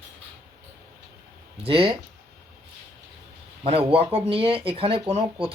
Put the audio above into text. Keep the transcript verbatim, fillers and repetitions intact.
যে মানে ওয়াকফ নিয়ে এখানে কোনো কোথাও।